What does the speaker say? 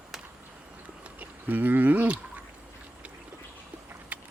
อืม